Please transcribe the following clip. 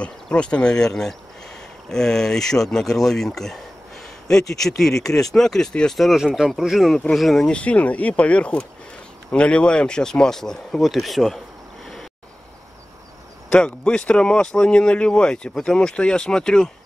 Просто, наверное, еще одна горловинка. Эти четыре крест-накрест, и осторожно, там пружина, но пружина не сильно. И поверху наливаем сейчас масло. Вот и все. Так, быстро масло не наливайте, потому что я смотрю,